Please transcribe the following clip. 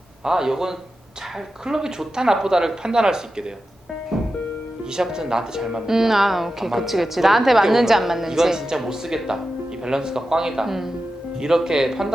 아, 이건 잘 클럽이 좋다 나쁘다를 판단할 수 있게 돼요. 이 샤프트는 나한테 잘 맞는다. 아, 오케이. 그치, 안 맞는다. 그치. 나한테 맞는지 안 맞는지. 이건 진짜 못 쓰겠다. 이 밸런스가 꽝이다. 이렇게 판단.